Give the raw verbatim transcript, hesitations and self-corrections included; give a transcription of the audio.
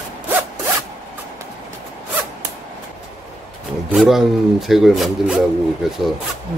노란색을 만들려고 그래서.